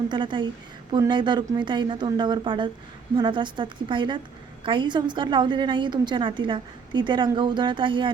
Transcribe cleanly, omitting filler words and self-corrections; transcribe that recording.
शकुंतलाताई पुन्हा एकदा रुक्मिणीताईंना तोंडावर पाडत म्हणत असतात की पाहिलात, काही संस्कार लावलेले नाही आहे तुमच्या नातीला, ती ते रंग उधळत आहे.